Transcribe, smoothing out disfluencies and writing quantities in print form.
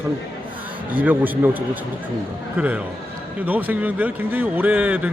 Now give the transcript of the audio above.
한 250명 정도 참석합니다. 그래요. 이 농업생명대학 굉장히 오래된.